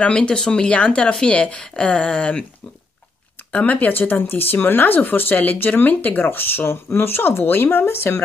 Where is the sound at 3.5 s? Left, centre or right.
Left.